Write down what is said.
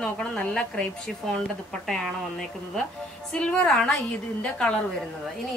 നോക്കണം, നല്ല ക്രേപ്പ് ഷിഫോണിന്റെ ദുപ്പട്ടയാണ് വന്നേക്കുന്നത്. സിൽവർ ആണ് ഇതിന്റെ കളർ വരുന്നത്. ഇനി